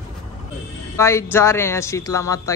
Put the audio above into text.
भाई जा रहे हैं शीतला माता।